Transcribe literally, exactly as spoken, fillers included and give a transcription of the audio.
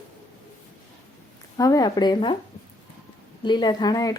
હવે આપણે એમાં લીલા ધાણા એડ.